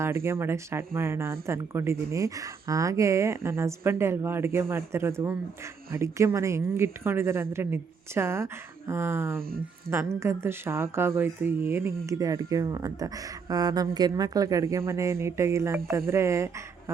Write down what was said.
ಅಡುಗೆ ಮಾಡೋಕ್ಕೆ ಸ್ಟಾರ್ಟ್ ಮಾಡೋಣ ಅಂತ ಅಂದ್ಕೊಂಡಿದ್ದೀನಿ. ಹಾಗೆ ನನ್ನ ಹಸ್ಬೆಂಡೇ ಅಲ್ವಾ ಅಡುಗೆ ಮಾಡ್ತಿರೋದು. ಅಡುಗೆ ಮನೆ ಹೆಂಗೆ ಇಟ್ಕೊಂಡಿದ್ದಾರೆ ಅಂದರೆ ನಿಜ ನನಗಂತೂ ಶಾಕ್ ಆಗೋಯ್ತು, ಏನು ಹಿಂಗಿದೆ ಅಡುಗೆ ಅಂತ. ನಮ್ಗೆ ಹೆಣ್ಮಕ್ಳಿಗೆ ಅಡುಗೆ ಮನೆ ನೀಟಾಗಿಲ್ಲ ಅಂತಂದರೆ.